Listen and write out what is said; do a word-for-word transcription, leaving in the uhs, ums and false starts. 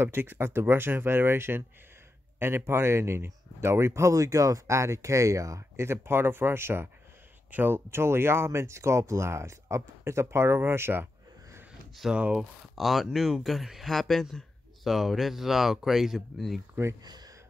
Subjects of the Russian Federation and a part of the Republic of Adygea is a part of Russia. Chelyabinsk Oblast is a part of Russia. So, uh, new gonna happen. So this is all crazy, great.